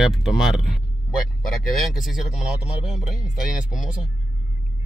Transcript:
Voy a tomar. Bueno, para que vean que sí es cierto como la voy a tomar, vean por ahí, está bien espumosa.